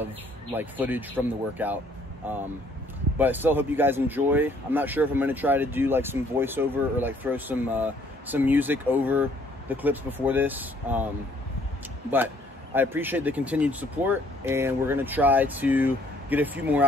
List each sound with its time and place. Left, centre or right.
0.6 s speech: centre
12.7 s speech: centre